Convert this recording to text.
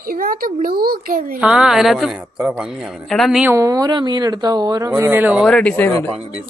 ഇതിനകത്ത് ബ്ലൂ ഒക്കെ. ആ, അതിനകത്ത്. അത്ര ഭംഗിയാ അവന്. എടാ, നീ ഓരോ മീൻ എടുത്തോ, ഓരോ മീനിലും ഓരോ ഡിസൈൻ ഉണ്ട്.